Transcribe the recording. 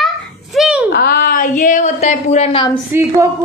सिंह। ये होता है पूरा नाम, सीखो।